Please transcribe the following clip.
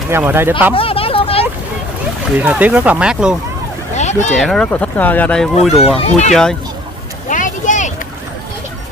Ra vào đây để tắm. Vì thời tiết rất là mát luôn. Đứa trẻ nó rất là thích ra đây vui đùa, vui chơi.